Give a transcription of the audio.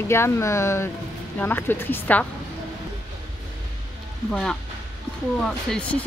Gamme la marque Tristar. Voilà. Pour celle-ci,